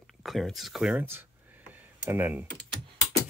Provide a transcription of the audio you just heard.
Clearance is clearance. And then